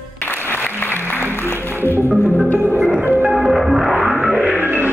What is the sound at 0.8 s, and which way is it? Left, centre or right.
Music, left.